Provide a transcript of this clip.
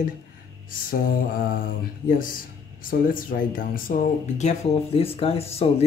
So yes, so let's write down. So be careful of this, guys. So